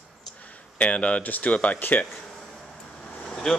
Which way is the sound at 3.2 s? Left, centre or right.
Centre.